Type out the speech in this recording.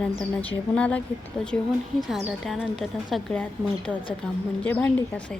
नंतर ना जेवणाला घेतलं, जेवणही झालं. त्यानंतर सगळ्यात महत्त्वाचं काम म्हणजे भांडी घासायचं.